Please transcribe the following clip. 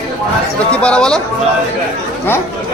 এটা কি পাড়া বলো? হ্যাঁ।